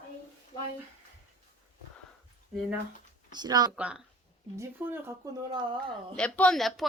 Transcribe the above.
바이. 니나. 싫어. 거야. 네 폰을 갖고 놀아. 내 폰, 내 폰.